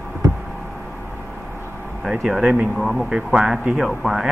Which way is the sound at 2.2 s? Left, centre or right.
Centre.